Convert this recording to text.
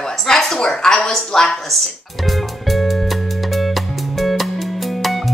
Was. That's the word. I was blacklisted.